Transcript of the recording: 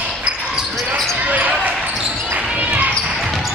Straight up, straight up.